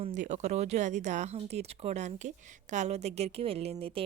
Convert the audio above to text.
ఉంది. ఒకరోజు అది దాహం తీర్చుకోవడానికి కాలువ దగ్గరికి వెళ్ళింది.